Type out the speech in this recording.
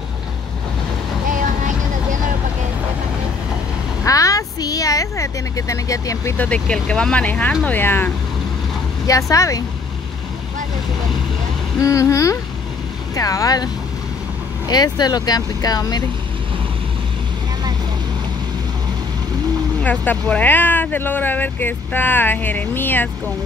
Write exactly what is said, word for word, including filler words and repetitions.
Ya llevan años haciéndolo para que sepan que Ah, sí, a eso ya tiene que tener ya tiempito de que el que va manejando ya, ya sabe. Pase su velocidad. Uh-huh. Cabal. Esto es lo que han picado, miren. Una manzanita. Mm, hasta por allá se logra ver que está Jeremías con